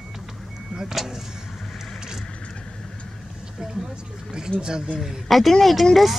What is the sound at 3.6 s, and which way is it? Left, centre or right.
Speech, centre.